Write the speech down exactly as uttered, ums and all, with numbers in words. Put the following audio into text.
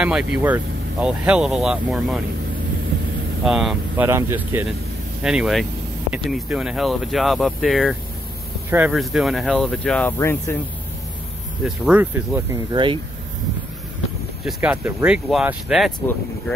I might be worth a hell of a lot more money. Um, but I'm just kidding. Anyway, Anthony's doing a hell of a job up there. Trevor's doing a hell of a job rinsing. This roof is looking great. Just got the rig wash. That's looking great.